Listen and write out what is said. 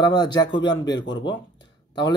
আমরা জ্যাকোবিয়ান বের করব। তাহলে।